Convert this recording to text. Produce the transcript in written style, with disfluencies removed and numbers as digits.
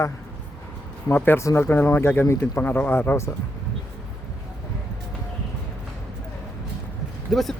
Mga personal ko na lang gagamitin pang araw-araw. Di ba si